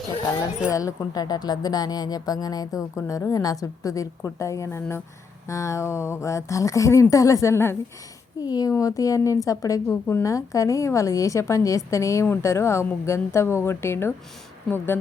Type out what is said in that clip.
Colours చల్లుకుంటా అట్లా వద్దు నాని అని చెప్పంగానే అయితే ఊరుకున్నారు. ఇక నా చుట్టూ తిరుక్కుంటా ఇక నన్ను తలకాయ తింటారు అసలు నాది. ఏమవుతాయి అని నేను సప్పుడే కూకున్నా. కానీ వాళ్ళు చేసే పని చేస్తూనే ఉంటారు. ఆ ముగ్గంతా పోగొట్టిండు. ముగ్గంతా.